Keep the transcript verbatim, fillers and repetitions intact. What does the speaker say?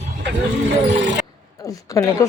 Kanaku.